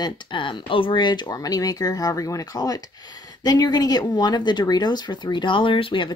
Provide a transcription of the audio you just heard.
overage or moneymaker, however you want to call it. Then you're going to get one of the Doritos for $3. We have a